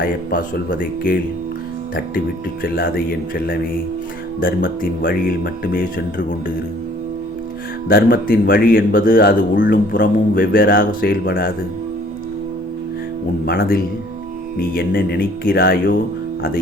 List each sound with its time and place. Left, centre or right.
0.0 s speech: left
2.7 s speech: left
7.9 s speech: left
13.4 s speech: left